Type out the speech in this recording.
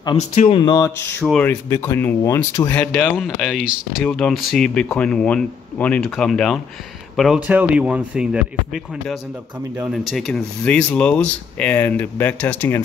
I'm still not sure if Bitcoin wants to head down. I still don't see Bitcoin wanting to come down. But I'll tell you one thing, that if Bitcoin does end up coming down and taking these lows and backtesting and